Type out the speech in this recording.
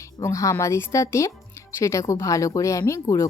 এবং হামাদিস্তাতে সেটা খুব ভালো করে আমি গুঁড়ো।